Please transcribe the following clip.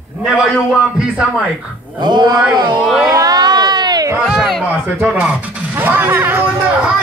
Never you want piece of mic. Why? Fashion boss, say turn off.